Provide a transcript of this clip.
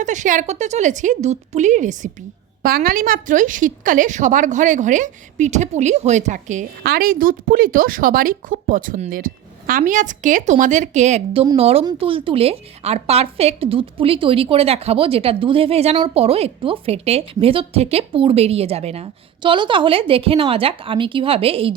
সাথে শেয়ার করতে চলেছি দুধ পুলির রেসিপি। বাঙালি মাত্রই শীতকালে সবার ঘরে ঘরে পিঠে পুলি হয়ে থাকে, আর এই দুধ পুলি তো সবারই খুব পছন্দের। আমি আজকে তোমাদেরকে একদম নরম তুলতুলে আর পারফেক্ট দুধ পুলি তৈরি করে দেখাবো, যেটা দুধে ভেজানোর পরও একটুও ফেটে ভেতর থেকে পুর বেরিয়ে যাবে না। চলো তাহলে দেখে নেওয়া যাক আমি কিভাবে এই